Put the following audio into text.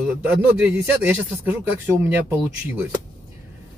1,2. Я сейчас расскажу, как все у меня получилось.